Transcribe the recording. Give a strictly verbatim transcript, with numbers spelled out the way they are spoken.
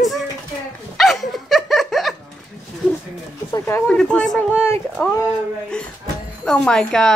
It's like, I want to climb her leg. Oh. Oh my God.